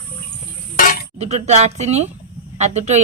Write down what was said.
দুটো দারচিনি আর দুটো।